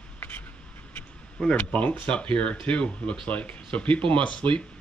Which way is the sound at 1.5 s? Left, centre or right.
Left.